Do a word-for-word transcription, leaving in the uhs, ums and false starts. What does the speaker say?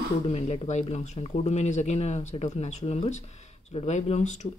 Codomain, let y belongs to, and codomain is again a set of natural numbers. So let y belongs to